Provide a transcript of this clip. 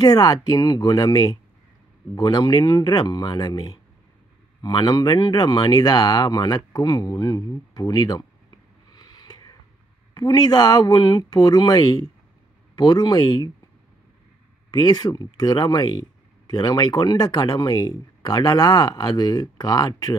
குஜராத்தின் குணமே, குணம் நின்ற மனமே, மனம் வென்ற மனிதா மணக்கும் உன் புனிதம். புனிதா உன் பொறுமை, பொறுமை பேசும் திறமை, திறமை கொண்ட கடமை, கடலா அது காற்று.